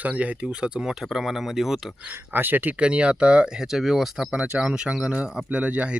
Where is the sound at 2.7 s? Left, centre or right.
Right; by 4.3 s centre.